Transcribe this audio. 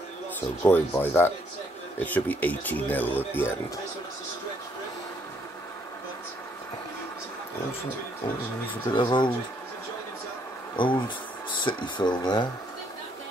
So going by that, it should be 80-0 at the end. There's a bit of old City film there.